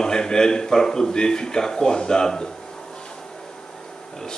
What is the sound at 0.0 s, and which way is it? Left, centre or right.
A man's voice, centre.